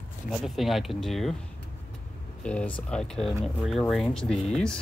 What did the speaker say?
Another thing I can do is I can rearrange these.